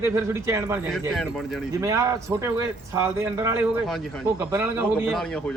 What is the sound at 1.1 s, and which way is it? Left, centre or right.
Speech, centre.